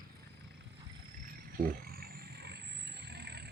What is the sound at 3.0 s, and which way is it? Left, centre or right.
Roaring cats, right.